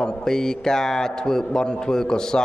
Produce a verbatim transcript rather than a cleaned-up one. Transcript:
អំពីការធ្វើបុណ្យធ្វើកុសល។